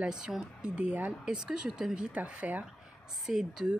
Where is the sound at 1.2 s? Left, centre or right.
Centre.